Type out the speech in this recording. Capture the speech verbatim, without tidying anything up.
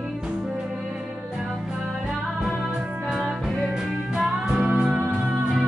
La jarasca que.